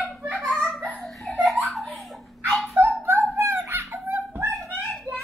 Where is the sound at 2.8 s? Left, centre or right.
Right.